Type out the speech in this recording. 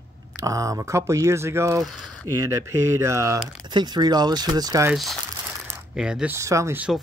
A couple years ago, and I paid I think $3 for this, guys. And this finally sold.